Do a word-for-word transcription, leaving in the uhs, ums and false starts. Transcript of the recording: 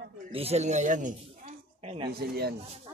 Diesel nga yan eh. Ayun na. Diesel yan.